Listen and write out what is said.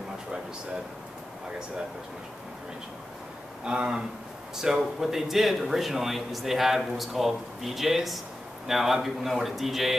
Much what I just said. Like I said, I put too much information. So what they did originally is they had what was called VJs. Now, a lot of people know what a DJ